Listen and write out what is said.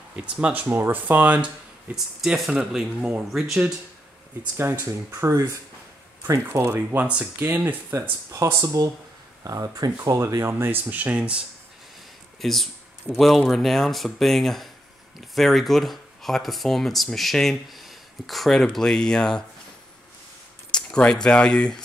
It's much more refined. It's definitely more rigid. It's going to improve print quality once again, if that's possible. Print quality on these machines is well renowned for being a very good high performance machine, incredibly great value.